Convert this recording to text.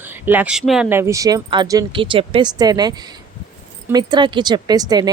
లక్ష్మి అన్న విషయం అర్జున్కి చెప్పేస్తేనే, మిత్రకి చెప్పేస్తేనే.